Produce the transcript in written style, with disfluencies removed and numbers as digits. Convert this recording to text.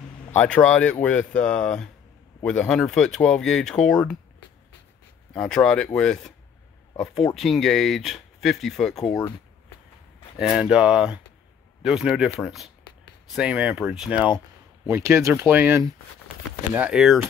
I tried it with a 100-foot 12 gauge cord. I tried it with a 14 gauge 50-foot cord, and there was no difference. Same amperage. Now, when kids are playing and that air